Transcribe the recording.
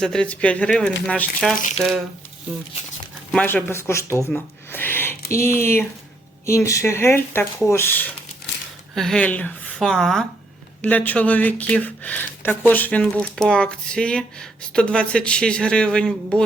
За 35 гривень в наш час це майже безкоштовно. І інший гель, також гель Фа для чоловіків. Також він був по акції 126 гривень.